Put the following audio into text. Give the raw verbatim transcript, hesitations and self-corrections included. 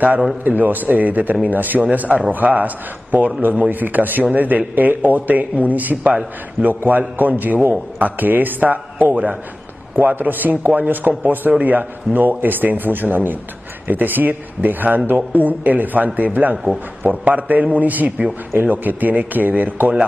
Las eh, determinaciones arrojadas por las modificaciones del E O T municipal, lo cual conllevó a que esta obra cuatro o cinco años con posterioridad no esté en funcionamiento, es decir, dejando un elefante blanco por parte del municipio en lo que tiene que ver con la